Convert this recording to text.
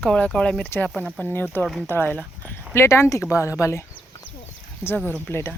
कवळ्या कवळ्या मिरच्या आपण आपण नेऊ तोडून तळायला. प्लेट आणते का बाले? जा घरून प्लेट आण.